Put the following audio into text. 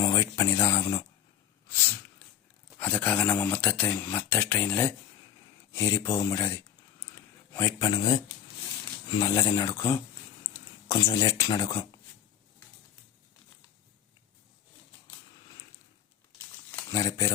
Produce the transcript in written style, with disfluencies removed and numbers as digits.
Wait பண்ணி தான் ஆகணும். அதுக்காக நம்ம மற்ற ட்ரெயினில் ஏறி போக முடியாது. வெயிட் பண்ணுங்கள், நல்லது நடக்கும். கொஞ்சம் லேட் நடக்கும். நிறைய பேர்.